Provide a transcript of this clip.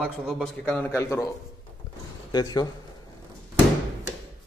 Αλλάξω εδώ μπας και κάνανε καλύτερο τέτοιο.